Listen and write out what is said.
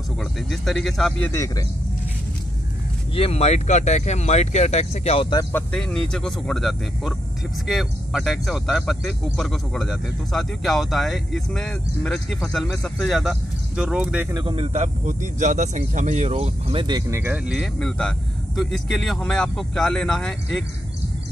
सुकड़ते हैं। जिस तरीके से आप ये देख रहे हैं, ये माइट का अटैक है। माइट के अटैक से क्या होता है, पत्ते नीचे को सुकड़ जाते हैं और थ्रिप्स के अटैक से होता है पत्ते ऊपर को सुकड़ जाते हैं। तो साथियों क्या होता है, इसमें मिर्च की फसल में सबसे ज़्यादा जो रोग देखने को मिलता है, बहुत ही ज़्यादा संख्या में ये रोग हमें देखने के लिए मिलता है। तो इसके लिए हमें आपको क्या लेना है, एक